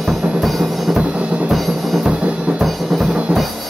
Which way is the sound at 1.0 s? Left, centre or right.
Right.